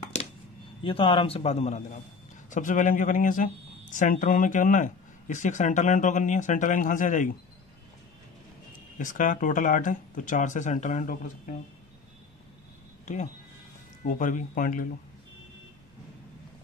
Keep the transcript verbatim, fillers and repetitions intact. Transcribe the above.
ये तो आराम से बाद में बना देना आप। सबसे पहले हम क्या करेंगे, इसे सेंटर में हमें क्या करना है, इसकी एक centre line draw करनी है। सेंटर लाइन कहाँ से आ जाएगी, इसका टोटल आठ है तो चार से centre line draw कर सकते हैं आप, ठीक है। ऊपर भी पॉइंट ले लो।